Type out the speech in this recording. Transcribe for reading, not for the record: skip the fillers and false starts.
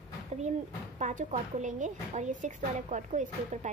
अभी हम पांचों कॉर्ड को लेंगे और ये 6 वाले कॉर्ड को इसके ऊपर।